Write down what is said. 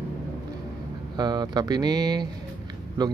Tapi ini.